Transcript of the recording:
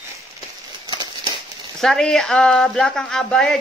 Sari belakang abaya.